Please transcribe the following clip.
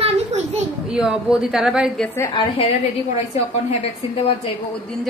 ইয়ো বৌদি তারা বাড়িতে গেছে আর হেরে রেডি করাইছে, এখন হ্যাঁ ভ্যাকসিন দেওয়া যাইব। ওই দিন।